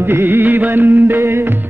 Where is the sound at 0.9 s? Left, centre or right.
Right.